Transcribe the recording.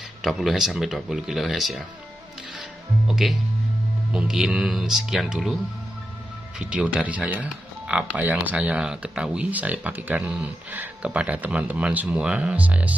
20 Hz sampai 20 kHz ya. Oke, mungkin sekian dulu video dari saya. Apa yang saya ketahui saya bagikan kepada teman-teman semua. Saya